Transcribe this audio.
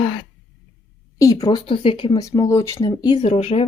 І просто з якимось молочним, і з рожевим.